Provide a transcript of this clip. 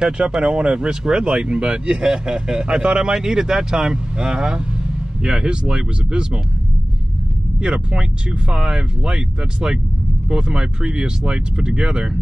Catch up. I don't want to risk redlighting, but I thought I might need it that time. Yeah, his light was abysmal. He had a 0.25 light. That's like both of my previous lights put together.